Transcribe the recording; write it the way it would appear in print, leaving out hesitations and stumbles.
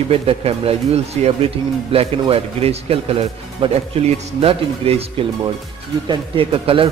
Activate the camera, you will see everything in black and white, grayscale color, but actually it's not in grayscale mode. You can take a color.